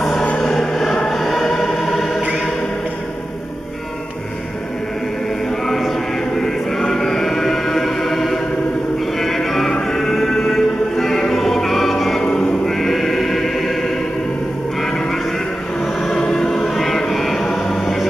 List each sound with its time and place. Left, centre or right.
0.4 s music: centre
5.8 s choir: centre
9.2 s music: centre
12.2 s choir: centre
16.0 s choir: centre